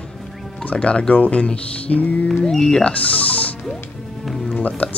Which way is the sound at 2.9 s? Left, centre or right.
Left.